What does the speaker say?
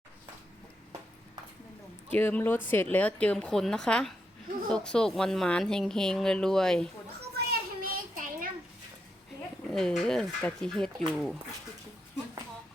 เจิมรถเสร็จแล้วเจิมคนนะคะ โชคๆ หมานๆ เฮงๆ รวยๆ คือบ่อยากให้แม่ใจนำ เออ กะสิเฮ็ดอยู่